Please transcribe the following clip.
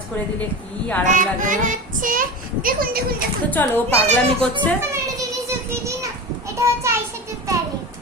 করে দিলে কি আরাম লাগে না। হচ্ছে দেখুন দেখুন দেখুন। তো চলো, ও পাগলামি করছে। আমার একটা জিনিস দেখিয়ে দিই না, এটা হচ্ছে আইশ্যাডো প্যালেট।